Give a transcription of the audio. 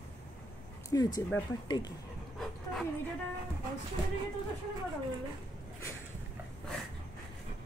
কি হয়েছে ব্যাপারটা কি? ভিডিওটা পজ করে রেখে তোদের সাথে কথা বললে।